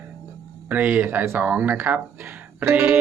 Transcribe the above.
เรสาย2นะครับ เร